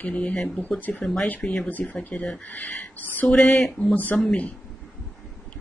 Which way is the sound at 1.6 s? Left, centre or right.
Left.